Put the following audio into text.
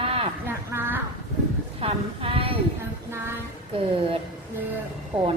พ ทำให้ เกิด ผล